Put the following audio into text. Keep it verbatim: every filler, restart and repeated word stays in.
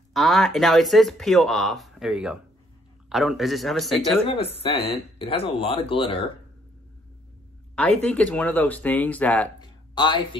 Uh, now it says peel off. There you go. I don't, does this have a scent to it? It doesn't have a scent. It has a lot of glitter. I think it's one of those things that... I think.